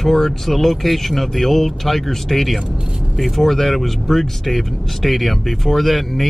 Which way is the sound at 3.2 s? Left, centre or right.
Centre.